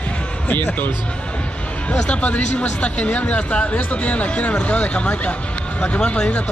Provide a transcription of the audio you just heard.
Vientos. No, está padrísimo, eso está genial. Mira, hasta esto tienen aquí en el mercado de Jamaica, para que puedas venir a